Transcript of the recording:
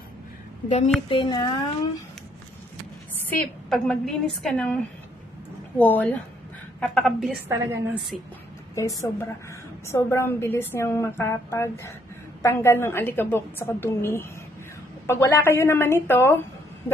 Gamitin ng sip. Pag maglinis ka ng wall, napakabilis talaga ng sip. Guys, sobrang bilis niyang makapagtanggal ng alikabok sa dumi. Pag wala kayo naman ito,